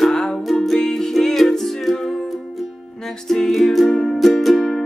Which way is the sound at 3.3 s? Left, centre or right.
Centre.